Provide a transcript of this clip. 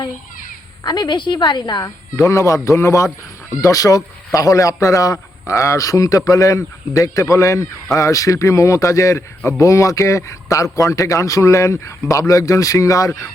আমি বেশি পারি না। ধন্যবাদ, ধন্যবাদ। দর্শক, তাহলে আপনারা শুনতে পেলেন, দেখতে পেলেন শিল্পী মমতাজের বৌমাকে, তার কণ্ঠে গান শুনলেন। বাবলু একজন সিঙ্গার।